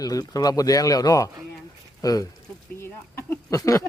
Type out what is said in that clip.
สำหรับมดแดงแล้วเนาะ แม่น เออ ทุกปีเนาะ